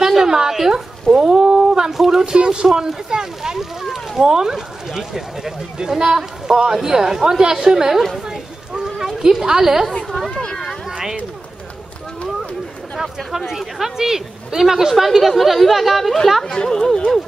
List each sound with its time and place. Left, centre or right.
0.2 s a sound: centre
1.9 s speech: centre
2.3 s speech: right
3.5 s speech: centre
4.2 s speech: centre
8.3 s sheep: centre
9.2 s speech: centre
9.9 s speech: centre
10.4 s speech: centre
13.5 s speech: centre
16.5 s speech: centre